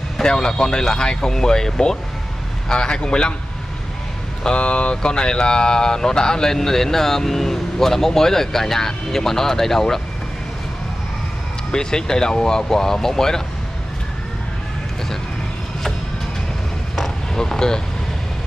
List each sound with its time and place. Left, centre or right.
0.2 s a man's voice: centre
4.4 s speech: left
11.7 s speech: centre
16.9 s vehicle: centre